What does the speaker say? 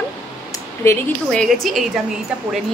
Ready কিন্তু হয়ে গেছি। এই যে আমি এইটা পরে নিয়ে।